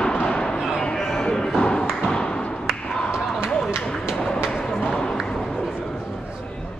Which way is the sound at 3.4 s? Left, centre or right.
Right.